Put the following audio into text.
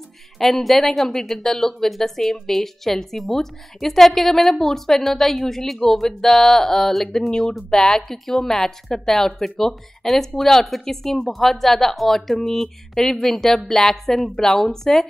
And then I completed the look with the same beige Chelsea boots. इस type के अगर मैंने boots पहनना होता है, usually go with the like the nude bag, क्योंकि वो मैच करता है आउटफिट को। एंड इस पूरे आउटफिट की स्कीम बहुत ज़्यादा autumny, very winter blacks and browns है।